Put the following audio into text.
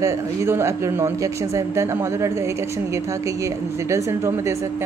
ये दोनों एप्लेरेनॉन के एक्शन हैं। Then अमालोराइड का एक एक्शन ये था कि ये लिडल सिंड्रोम में दे सकते हैं।